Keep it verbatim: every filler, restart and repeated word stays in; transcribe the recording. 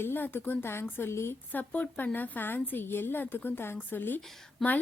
எல்லாத்துக்கும் thanks சொல்லி, support பண்ண ஃபேன்ஸ் எல்லாத்துக்கும் thanks சொல்லி. மழை.